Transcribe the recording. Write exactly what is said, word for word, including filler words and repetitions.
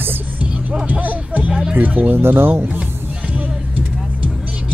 People in the know.